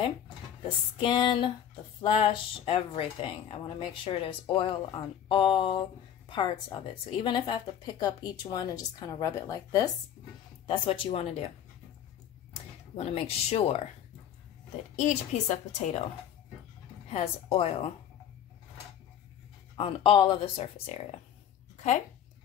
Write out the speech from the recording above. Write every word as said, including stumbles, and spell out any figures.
The skin, the flesh, everything. I wanna make sure there's oil on all parts of it. So even if I have to pick up each one and just kinda rub it like this, that's what you wanna do. You wanna make sure that each piece of potato has oil on all of the surface area, okay?